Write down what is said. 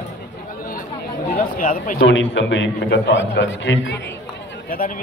दोन्ही संघ एकमेकाचा अंदाज घेत.